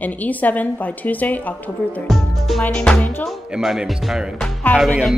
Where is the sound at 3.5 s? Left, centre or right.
Centre.